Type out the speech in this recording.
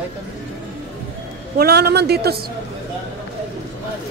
Wala naman dito.